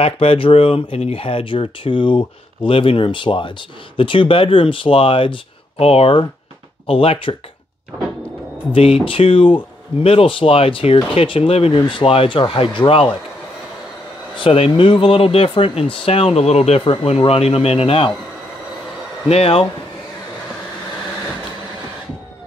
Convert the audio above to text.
Back bedroom, and then you had your two living room slides. The two bedroom slides are electric. The two middle slides here, kitchen living room slides, are hydraulic. So they move a little different and sound a little different when running them in and out. Now,